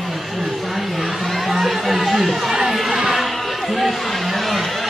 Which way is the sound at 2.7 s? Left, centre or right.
Centre.